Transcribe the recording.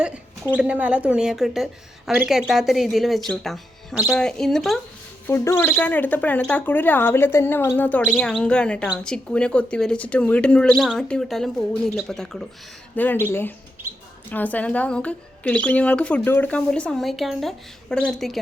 കൂടിന്റെ മേലെ തുണിയൊക്കെ ഇട്ട് അവർക്ക് എത്താത്ത രീതിയിൽ വെച്ചു കേട്ടോ. അപ്പോൾ ഇന്നിപ്പോൾ ഫുഡ് കൊടുക്കാൻ എടുത്തപ്പോഴാണ് തക്കുടു രാവിലെ തന്നെ വന്ന് തുടങ്ങിയ അങ്കാണ് കേട്ടോ. ചിക്കൂനെ കൊത്തി വലിച്ചിട്ടും വീടിന്റെ ഉള്ളിൽ നിന്ന് ആട്ടി വിട്ടാലും പോകുന്നില്ല ഇപ്പോൾ തക്കുടു. ഇത് കണ്ടില്ലേ, അവസാനം എന്താ നമുക്ക് കിളിക്കുഞ്ഞുങ്ങൾക്ക് ഫുഡ് കൊടുക്കാൻ പോലും സമ്മതിക്കാണ്ട് ഇവിടെ നിർത്തിക്കണം.